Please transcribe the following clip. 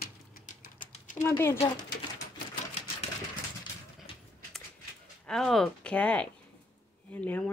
Come on, Banjo. Okay. And now we're